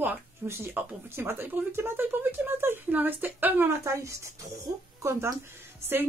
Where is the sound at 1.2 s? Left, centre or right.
Right.